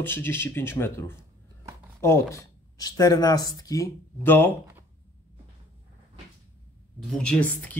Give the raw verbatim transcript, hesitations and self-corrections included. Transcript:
trzydzieści pięć metrów. Od czternastki do dwudziestki.